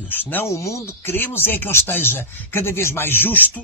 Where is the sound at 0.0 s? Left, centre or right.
Left.